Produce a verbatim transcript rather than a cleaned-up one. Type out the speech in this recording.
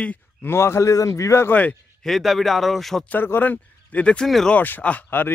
নোয়াখালী যেন বিভাগ হয় সেই দাবিটা আরো সোচ্চার করেন। এ দেখছেন রস, আহ আরে।